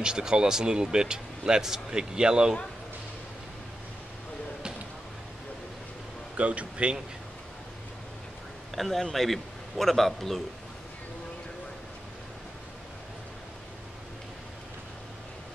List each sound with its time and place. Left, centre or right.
0.0 s speech: centre
6.3 s speech: right
8.7 s speech: centre